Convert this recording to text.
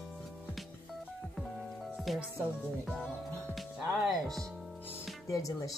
They're so good, y'all. Gosh, they're delicious.